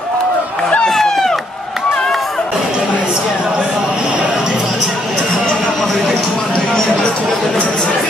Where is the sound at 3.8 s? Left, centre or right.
Right.